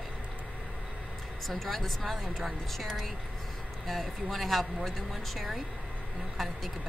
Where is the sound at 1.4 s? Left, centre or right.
Centre.